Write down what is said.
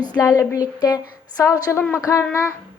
Sizlerle birlikte salçalı makarna.